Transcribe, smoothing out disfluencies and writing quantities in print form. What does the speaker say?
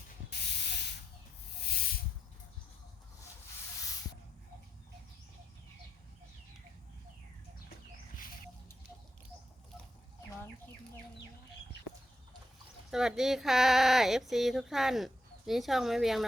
นอนกินไป สวัสดีค่ะ FC ทุกท่าน นี่ช่องแม่เวียง